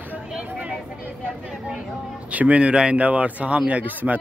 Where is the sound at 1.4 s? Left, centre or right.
Centre.